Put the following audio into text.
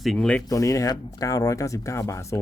สิงห์เล็กตัวนี้นะครับ999 บาทส่ง